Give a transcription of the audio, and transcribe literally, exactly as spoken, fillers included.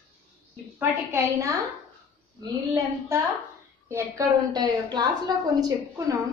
ఇప్పటికైనా నీళ్ళెంత ఎక్కడుంటాయో క్లాసులో కొన్ని చెప్పుకున్నాం.